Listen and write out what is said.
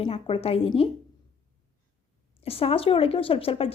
ಹಾಕ್ಕೊಳ್ತಾ ಇದ್ದೀನಿ. ಸಾಸಿವೆ ಒಳಗೆ ಸ್ವಲ್ಪ ಸ್ವಲ್ಪ.